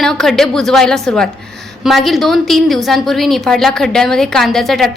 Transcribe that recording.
खड्डे बुजवायला सुरुवात. मागील 2-3 दिवसांपूर्वी निफाडला खड्ड्यांमध्ये कांद्याचा ट्रॅक्टर.